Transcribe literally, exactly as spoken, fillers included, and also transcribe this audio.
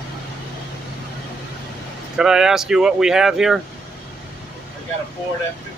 Could I ask you what we have here? I got a Ford F two.